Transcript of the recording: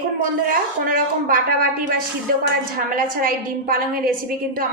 দেখুন বন্ধুরা, কোনো রকম বাটাবাটি বা সিদ্ধ করার ঝামেলা ছাড়াই ডিম পালংয়ের রেসিপি কিন্তু।